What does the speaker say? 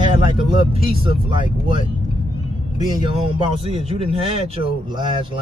Had like a little piece of like what being your own boss is. You didn't have your lash.